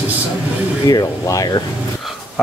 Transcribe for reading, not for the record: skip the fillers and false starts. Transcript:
You're a liar.